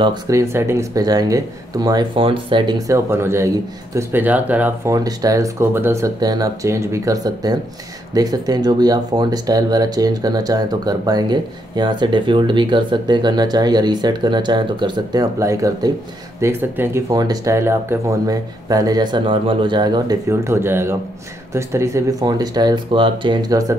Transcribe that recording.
Lock screen settings पे जाएंगे तो my font setting से ओपन हो जाएगी। तो इस पर जाकर आप फ़ॉन्ट स्टाइल्स को बदल सकते हैं, आप चेंज भी कर सकते हैं। देख सकते हैं जो भी आप फ़ॉन्ट स्टाइल वगैरह चेंज करना चाहें तो कर पाएंगे। यहाँ से डिफ़ॉल्ट भी कर सकते हैं, करना चाहें या रीसेट करना चाहें तो कर सकते हैं। अप्लाई करते ही देख सकते हैं कि फ़ॉन्ट स्टाइल आपके फ़ोन में पहले जैसा नॉर्मल हो जाएगा और डिफ़ॉल्ट हो जाएगा। तो इस तरीके से भी फ़ॉन्ट स्टाइल्स को आप चेंज कर सकते।